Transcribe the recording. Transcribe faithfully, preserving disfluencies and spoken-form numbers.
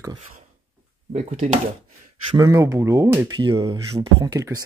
Coffre. Bah écoutez les gars, je me mets au boulot et puis euh, je vous prends quelques